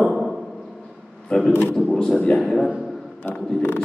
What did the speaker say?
Tapi untuk urusan di akhirat aku tidak bisa.